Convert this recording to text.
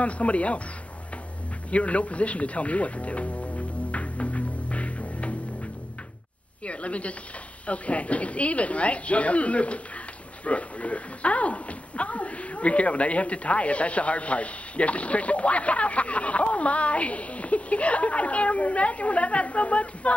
On somebody else. You're in no position to tell me what to do. Here, let me just... Okay, it's even, right? Just delivered. Look at this. Oh, oh. Be careful. Now you have to tie it. That's the hard part. You have to stretch it. Watch out! Oh, my. I can't imagine when I've had so much fun.